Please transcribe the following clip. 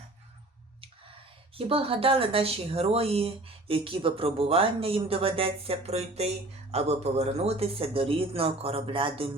Хіба гадали наші герої, які випробування їм доведеться пройти, аби повернутися до рідного корабля?